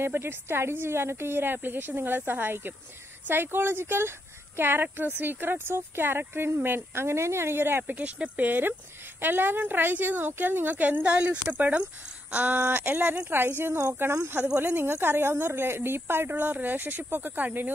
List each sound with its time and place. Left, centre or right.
0.0 s speech: right